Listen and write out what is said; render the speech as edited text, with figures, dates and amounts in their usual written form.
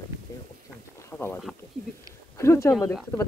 おっちゃん、ちょっと歯が悪いけん。クロちゃんまで、ちょっと待って。